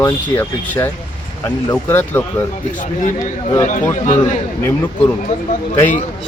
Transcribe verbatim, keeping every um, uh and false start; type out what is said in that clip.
सर्वांची अपेक्षा आहे आणि लवकरात लवकर एक्सपिडिट कोर्ट म्हणून नेमणूक करून काही.